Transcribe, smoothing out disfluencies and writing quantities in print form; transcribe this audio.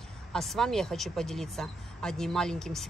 А с вами я хочу поделиться одним маленьким секретом.